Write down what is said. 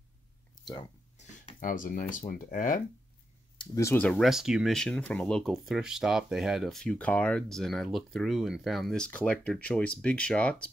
So that was a nice one to add. This was a rescue mission from a local thrift stop. They had a few cards, and I looked through and found this Collector Choice Big Shots.